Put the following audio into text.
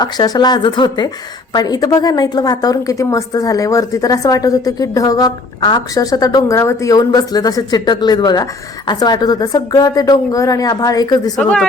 अक्षरशः लाजत होते. पण इथं बघा ना, इथलं वातावरण किती मस्त झालंय. वरती तर असं वाटत होतं की ढग अक्षरशः त्या डोंगरावरती येऊन बसलेत, असे चिटकलेत बघा, असं वाटत होतं. सगळं ते डोंगर आणि आभाळ एकच दिसत होतं.